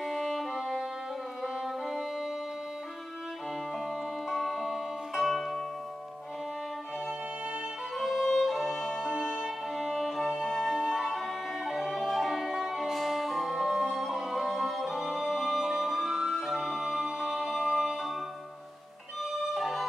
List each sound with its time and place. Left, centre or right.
0.0 s music: centre
4.3 s music: centre
8.0 s music: centre
9.0 s music: centre
9.8 s violin: centre
10.6 s music: centre
11.0 s music: centre
19.5 s music: centre